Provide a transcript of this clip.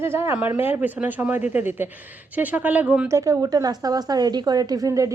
যায় আমার মেয়ের পিছনে সময় দিতে দিতে। সে সকালে ঘুম থেকে উঠে নাস্তা বাস্তা রেডি করে, টিফিন রেডি।